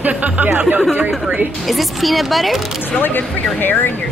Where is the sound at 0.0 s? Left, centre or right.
Right.